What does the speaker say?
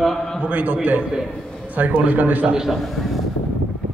僕にとって最高の時間でした。